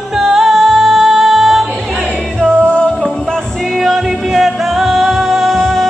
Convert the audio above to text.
No pido compasión y piedad.